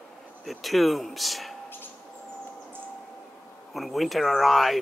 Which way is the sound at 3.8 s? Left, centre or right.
Centre.